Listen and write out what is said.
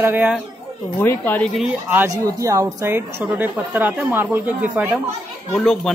गया है। तो वही कारीगरी आज भी होती है। आउटसाइड छोटे छोटे पत्थर आते हैं मार्बल के गिफ्ट आइटम, वो लोग बना।